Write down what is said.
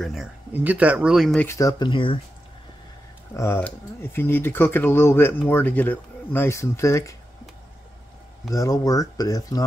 In there. You can get that really mixed up in here. If you need to cook it a little bit more to get it nice and thick, that'll work, but if not,